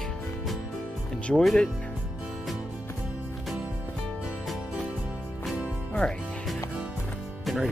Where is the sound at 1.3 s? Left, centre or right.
Centre.